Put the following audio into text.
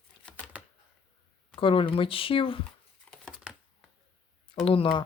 Король мечів. Луна.